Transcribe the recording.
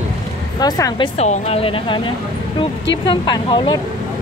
เราสั่งไปสองอันเลยนะคะเนี่ย ดูกิ๊บเครื่องปั่นเขารถ